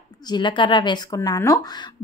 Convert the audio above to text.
జీలకర్ర వేసుకున్నాను.